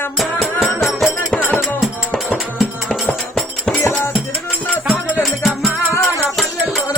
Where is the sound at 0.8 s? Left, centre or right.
Centre.